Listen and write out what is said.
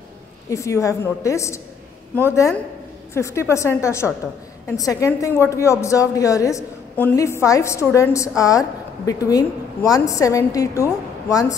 If you have noticed, more than 50% are shorter. And second thing what we observed here is only 5 students are between 170 to 1.